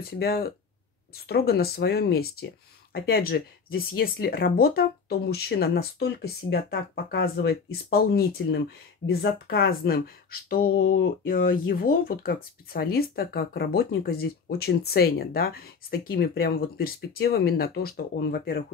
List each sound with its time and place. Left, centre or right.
0.0 s speech: left